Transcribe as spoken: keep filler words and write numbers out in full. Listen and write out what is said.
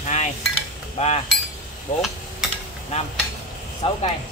Hai, ba, bốn, năm, sáu cây.